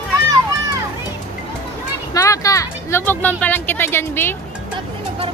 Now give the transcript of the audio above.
Makakalubog man palang kita dyan, Bi.